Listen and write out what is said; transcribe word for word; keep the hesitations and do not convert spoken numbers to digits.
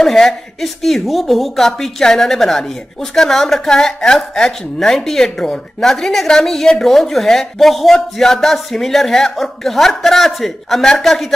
है, इसकी हूबहू कॉपी चाइना ने बना ली है। उसका नाम रखा है F H ninety eight drone. नाज़रीन गिरामी, ये ड्रोन जो है बहुत ज्यादा सिमिलर है और हर तरह से अमेरिका की।